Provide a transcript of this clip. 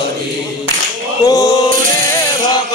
কোনে।